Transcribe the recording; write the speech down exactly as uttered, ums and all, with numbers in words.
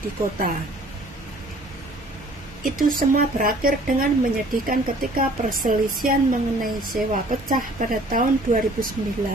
Di kota. Itu semua berakhir dengan menyedihkan ketika perselisihan mengenai sewa pecah pada tahun dua ribu sembilan.